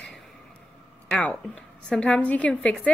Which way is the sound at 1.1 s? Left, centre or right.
Centre.